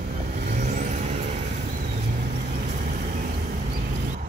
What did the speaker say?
(no speech)